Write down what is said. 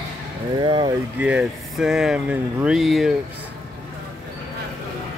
Yeah, you get salmon ribs.